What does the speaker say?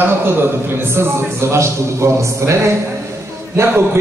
Да допринеса за вашето добро настроение. Няколко.